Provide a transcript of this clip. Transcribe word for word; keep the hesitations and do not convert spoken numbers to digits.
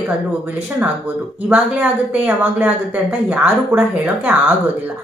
ಬೇಕಾದ್ರೂ ಓವ್ಯುಲೇಷನ್ ಆಗ್ಬೋದು. ಇವಾಗಲೇ ಆಗುತ್ತೆ, ಯಾವಾಗಲೇ ಆಗುತ್ತೆ ಅಂತ ಯಾರು ಕೂಡ ಹೇಳೋಕೆ ಆಗೋದಿಲ್ಲ.